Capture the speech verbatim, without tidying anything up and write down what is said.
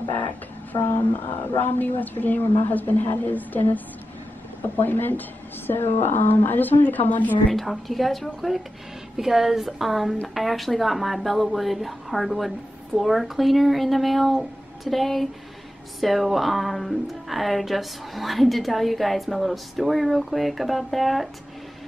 Back from uh, Romney, West Virginia, where my husband had his dentist appointment. So um, I just wanted to come on here and talk to you guys real quick because um, I actually got my Bellawood hardwood floor cleaner in the mail today. So um, I just wanted to tell you guys my little story real quick about that.